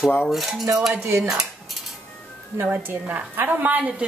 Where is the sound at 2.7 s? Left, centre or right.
Right.